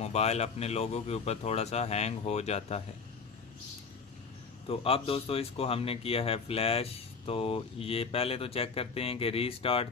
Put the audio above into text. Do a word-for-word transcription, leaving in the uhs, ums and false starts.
Mobile अपने लोगों के ऊपर थोड़ा सा हैंग हो जाता है। तो अब दोस्तों इसको हमने किया है फ्लैश। तो ये पहले तो चेक करते हैं कि रीस्टार्ट।